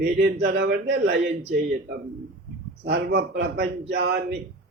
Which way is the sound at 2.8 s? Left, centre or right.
Right.